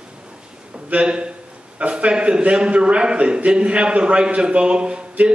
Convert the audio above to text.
that affected them directly, didn't have the right to vote,